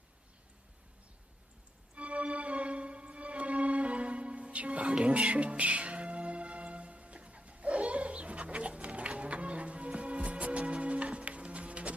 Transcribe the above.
Tu parles d'une chute.